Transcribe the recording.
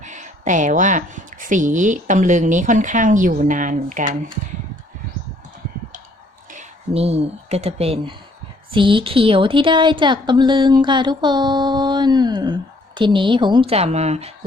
แต่ว่าสีตำลึงนี้ค่อนข้างอยู่นานเหมือนกัน นี่ก็จะเป็น สีเขียวที่ได้จากตำลึงค่ะทุกคน ทีนี้หงจะมา